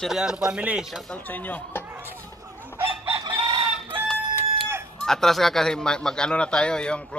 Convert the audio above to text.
Seriano family, shout out sa inyo. Atras ka kasi mag-ano na tayo yung.